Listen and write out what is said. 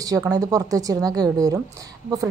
വെക്കണം. ഇത് പുറത്ത് വെച്ചിരുന്നാൽ കേട് വരും. അപ്പോൾ.